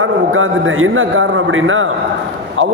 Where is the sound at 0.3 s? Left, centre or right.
Right.